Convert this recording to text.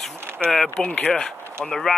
Bunker on the right.